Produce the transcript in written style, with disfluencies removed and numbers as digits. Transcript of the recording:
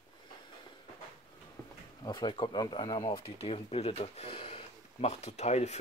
Aber vielleicht kommt irgendeiner mal auf die Idee und bildet das, macht so Teile für.